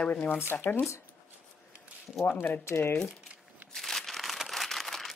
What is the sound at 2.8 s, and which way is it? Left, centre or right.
Speech, left.